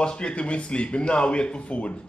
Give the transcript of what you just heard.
Straight him wi sleep. Him nah wait fi food.